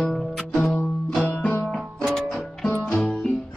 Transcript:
(no speech)